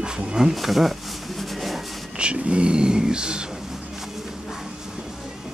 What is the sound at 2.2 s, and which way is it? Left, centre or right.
Speech, right.